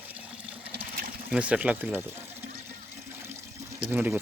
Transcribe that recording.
ಇನ್ನೂ ಸೆಟ್ಲ್ ಆಗ್ತಿಲ್ಲ ಅದು. ಇದು ನೋಡಿ.